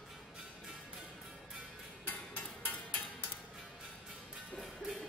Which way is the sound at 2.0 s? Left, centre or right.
Left.